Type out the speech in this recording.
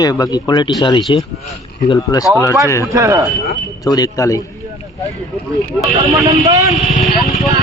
બાકી ક્વોલિટી સારી છે. Eagle plus colour છે. 1441.